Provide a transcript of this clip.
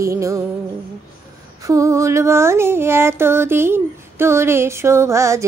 ফুল বলে এতদিন তোরে শোভা।